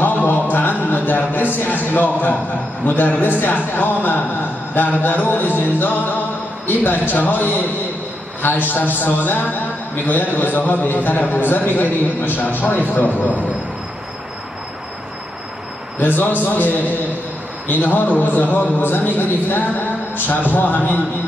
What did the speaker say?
واقعا مدرس اخلاق، مدرس احکام. در درون زندان این بچه های 8 ساله می‌گوید روزه ها بهتر روزه بگیریم و شبها افطار کنیم. لذاست که اینها روزه ها روزه می‌گرفتن، شبها همین.